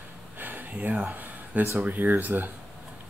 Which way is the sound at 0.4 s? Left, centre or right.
Right.